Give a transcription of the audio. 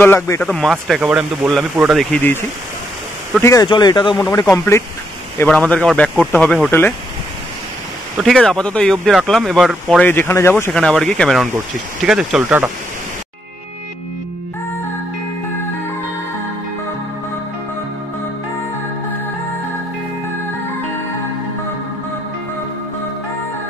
লাগবে, এটা তো মাস্ট একেবারে, আমি তো বললামই, পুরোটা দেখিয়ে দিয়েছি। তো ঠিক আছে চলো, এটা তো মোটামুটি কমপ্লিট। এবার আমাদেরকে আবার ব্যাক করতে হবে হোটেলে। তো ঠিক আছে, আপাতত এই অবধি রাখলাম, এবার পরে যেখানে যাবো সেখানে আবার গিয়ে ক্যামেরা অন করছি। ঠিক আছে, চলো টাটা।